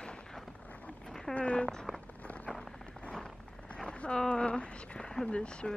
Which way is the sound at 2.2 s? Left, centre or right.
Left.